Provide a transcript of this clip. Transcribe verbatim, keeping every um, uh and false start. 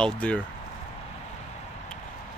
Out there.